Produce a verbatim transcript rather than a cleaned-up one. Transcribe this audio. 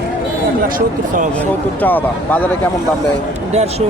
এক লাখ সত্তর চাওয়া ভাই। সত্তর চাওয়া দাম। বাজারে কেমন দাম দেয়? দেড়শো।